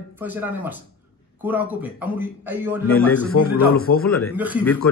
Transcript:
Fooy seetaane match, courant coupé, amul ay yoon. Mais léegi foofu, loolu foofu la de. Nga xiif. Biir.